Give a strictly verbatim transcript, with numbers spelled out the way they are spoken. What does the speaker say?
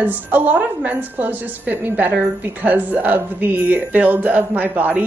A lot of men's clothes just fit me better because of the build of my body.